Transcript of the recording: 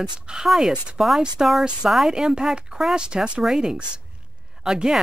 Highest 5-star side impact crash test ratings. Again,